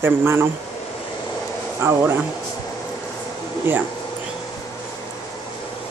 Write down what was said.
En mano. Ahora. Ya.